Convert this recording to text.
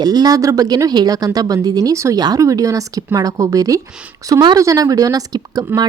ಎಲ್ಲದ್ರ ಬಗ್ಗೆನೂ ಹೇಳಕ್ಕಂತ ಬಂದಿದ್ದೀನಿ. ಸೊ ಯಾರು ವಿಡಿಯೋನ ಸ್ಕಿಪ್ ಮಾಡೋಕೆ ಹೋಗಬೇಡಿ. ಸುಮಾರು ಜನ ವಿಡಿಯೋನ ಸ್ಕಿಪ್ ಮಾಡಿ.